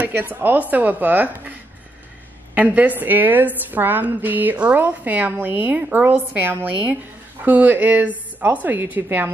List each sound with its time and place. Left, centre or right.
0.0 s a woman's voice: right